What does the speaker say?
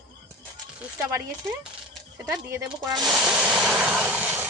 তুষটা বাড়িয়েছে, সেটা দিয়ে দেবো কড়ার মধ্যে।